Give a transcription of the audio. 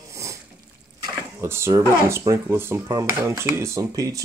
Let's serve it and sprinkle with some Parmesan cheese, some peach.